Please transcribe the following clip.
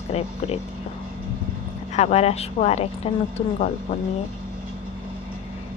Subscribe করে দিও। আবার আসবো আর একটা নতুন গল্প নিয়ে।